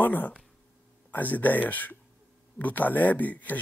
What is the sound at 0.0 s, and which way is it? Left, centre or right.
Speech, left.